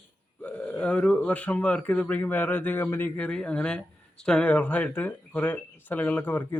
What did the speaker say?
ഒരു വർഷം വർക്ക് ചെയ്തപ്പോഴേക്കും വേറെ ഒരു കമ്പനി കയറി. അങ്ങനെ സ്റ്റെനോഗ്രാഫറായിട്ട് കുറേ സ്ഥലങ്ങളിലൊക്കെ വർക്ക് ചെയ്തു.